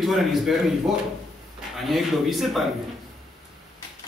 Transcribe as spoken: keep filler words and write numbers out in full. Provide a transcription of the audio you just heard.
Vytvorený zberný dvor a niekto vyseparuje.